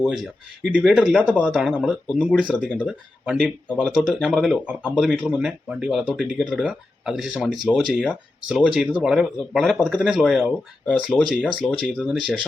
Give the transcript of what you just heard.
പോവുകയോ ചെയ്യാം. ഈ ഡിവൈഡർ ഇല്ലാത്ത ഭാഗത്താണ് നമ്മൾ ഒന്നും കൂടി ശ്രദ്ധിക്കേണ്ടത്. വണ്ടി വലത്തോട്ട്, ഞാൻ പറഞ്ഞല്ലോ, 50 മീറ്റർ മുന്നേ വണ്ടി വലത്തോട്ട് ഇൻഡിക്കേറ്റർ ഇടുക. അതിനുശേഷം വണ്ടി സ്ലോ ചെയ്യുക. സ്ലോ ചെയ്യുന്നത് വളരെ വളരെ പതുക്കെ തന്നെ സ്ലോ ആവും. സ്ലോ ചെയ്യുക. സ്ലോ ചെയ്തതിന് ശേഷം.